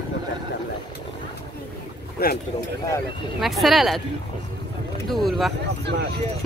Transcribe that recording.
Nem tudom. Megszereled? Durva.